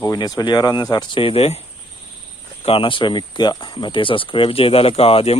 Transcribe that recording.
അപ്പോൾ ഉനൈസ് വലിയോറ ഒന്ന് സെർച്ച് ചെയ്ത് കാണാൻ ശ്രമിക്കുക. മറ്റേ സബ്സ്ക്രൈബ് ചെയ്താലൊക്കെ ആദ്യം.